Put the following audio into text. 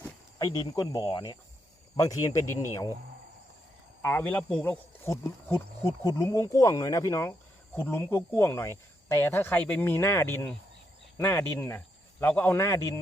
ไอ้ดินก้นบ่อเนี่ย บางทีมันเป็นดินเหนียว เวลาปลูกเราขุดหลุมกว้างๆหน่อยนะพี่น้องขุดหลุมกว้างๆหน่อย แต่ถ้าใครไปมีหน้าดินนะเราก็เอาหน้าดิน